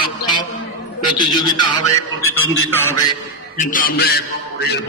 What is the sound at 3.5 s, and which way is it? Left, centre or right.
A man's voice, left.